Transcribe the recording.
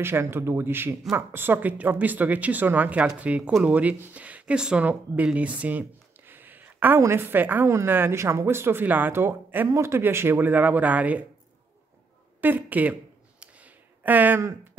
312, ma so che ho visto che ci sono anche altri colori che sono bellissimi. Ha un effetto, diciamo, questo filato è molto piacevole da lavorare perché è